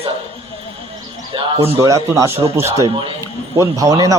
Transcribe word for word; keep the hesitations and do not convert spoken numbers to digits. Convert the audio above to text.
कोण डोळ्यातून अश्रू पुसतोय, कोण भावनेना.